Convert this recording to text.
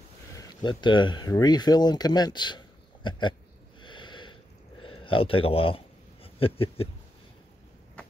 Let the refilling commence. That'll take a while.